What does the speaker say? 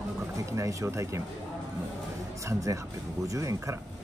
本格的な衣装体験、もう3850円から。